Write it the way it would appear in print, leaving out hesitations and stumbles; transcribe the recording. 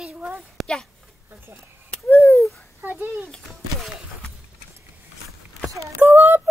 Yeah. Okay. Woo! How do you do it? Go up!